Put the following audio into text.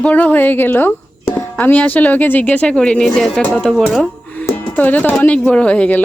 বড় হয়ে গেল। আমি আসলে ওকে জিজ্ঞাসা করিনি যে এটা কত বড়, তো এটা তো অনেক বড় হয়ে গেল।